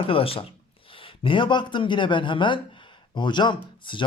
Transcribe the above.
Arkadaşlar. Neye baktım yine ben hemen? Hocam sıcak.